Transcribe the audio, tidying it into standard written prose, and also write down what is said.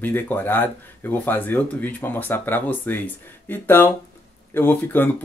Bem decorado. Eu vou fazer outro vídeo para mostrar para vocês. Então, eu vou ficando.